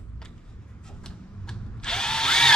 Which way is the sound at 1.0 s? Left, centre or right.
Centre.